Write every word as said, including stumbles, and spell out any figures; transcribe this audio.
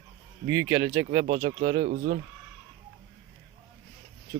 Büyük gelecek ve bacakları uzun. Çok.